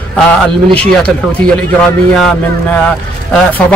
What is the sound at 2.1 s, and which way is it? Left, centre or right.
Speech, centre.